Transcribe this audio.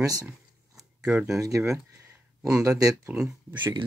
Gördüğünüz gibi. Bunu da Deadpool'un bu şekilde.